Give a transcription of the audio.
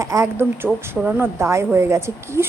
একদম চোখ সরানোর দায় হয়ে গেছে। কি।